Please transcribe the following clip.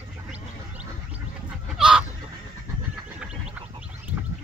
(no speech)